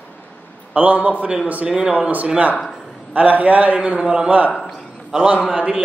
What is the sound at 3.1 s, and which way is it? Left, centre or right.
A man's voice, right.